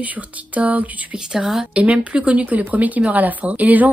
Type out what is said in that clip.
Sur TikTok, YouTube, etc. Et même plus connu que Le premier qui meurt à la fin. Et les gens